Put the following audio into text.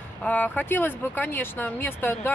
Хотелось бы, конечно, вместо